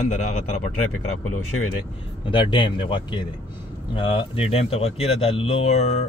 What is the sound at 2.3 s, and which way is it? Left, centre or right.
Speech, left.